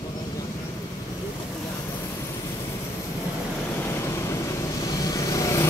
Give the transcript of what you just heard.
(no speech)